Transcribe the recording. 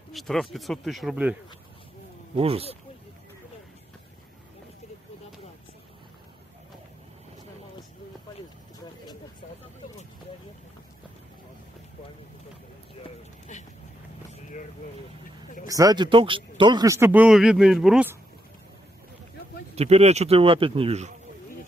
Штраф 500 тысяч рублей. Ужас. Кстати, только что было видно Эльбрус. Теперь я что-то его опять не вижу.